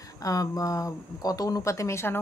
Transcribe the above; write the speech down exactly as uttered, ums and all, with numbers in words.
কত অনুপাতে মেশানো।